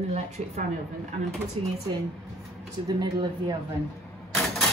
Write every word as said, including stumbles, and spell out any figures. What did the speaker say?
Electric fan oven, and I'm putting it in to the middle of the oven.